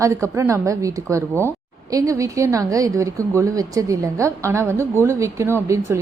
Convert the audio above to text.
அதுக்கப்புறம் நம்ம வீட்டுக்கு வருவோம். எங்கள் வீட்லேயும் நாங்கள் இது வரைக்கும் கொலு வச்சது இல்லைங்க. ஆனால் வந்து கொலு வைக்கணும் அப்படின்னு சொல்லி.